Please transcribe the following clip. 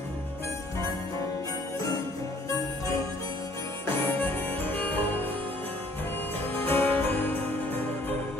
(no speech)